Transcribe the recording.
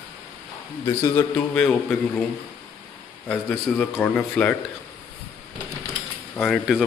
This is a two-way open room, as this is a corner flat, and it is a